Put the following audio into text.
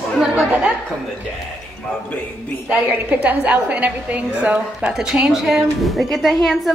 You want to go, Dada? Come to daddy, my baby. Daddy already picked out his outfit and everything, so about to change him. Look at the handsome.